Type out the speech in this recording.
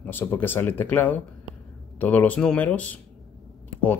No sé por qué sale el teclado. Todos los números. O.